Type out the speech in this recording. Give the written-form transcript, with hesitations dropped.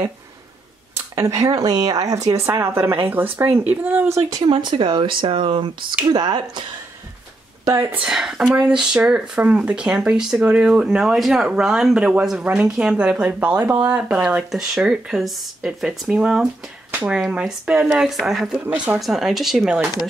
And apparently I have to get a sign off that my ankle is sprained, even though that was like 2 months ago, so screw that. But I'm wearing this shirt from the camp I used to go to. No, I do not run, but it was a running camp that I played volleyball at, but I like this shirt because it fits me well. I'm wearing my spandex. I have to put my socks on. I just shaved my legs in the